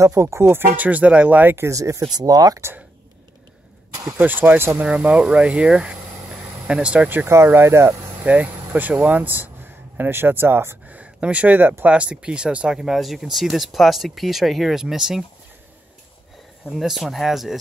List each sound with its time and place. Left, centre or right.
0.0 s speech: right
0.4 s speech: right
1.7 s speech: right
4.2 s speech: right
4.8 s speech: right
7.2 s speech: right
8.2 s speech: right
10.9 s a sound: right
11.8 s speech: centre
16.7 s speech: centre